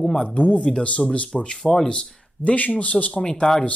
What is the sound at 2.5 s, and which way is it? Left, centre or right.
Speech, left.